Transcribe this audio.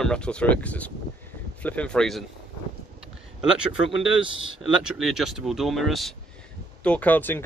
And rattle through it because it's flipping freezing. Electric front windows, electrically adjustable door mirrors, door cards in